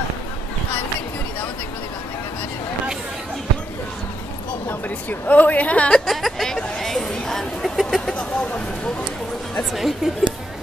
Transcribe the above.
I was like cutie. That was like really bad. Like I didn't. Nobody's cute. Oh yeah. Hey, hey. That's nice.